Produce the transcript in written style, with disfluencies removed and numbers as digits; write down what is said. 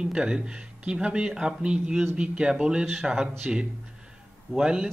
প্রিন্টারের কিভাবে আপনি ইউএসবি কেবলের সাহায্যে ওয়্যারলেস।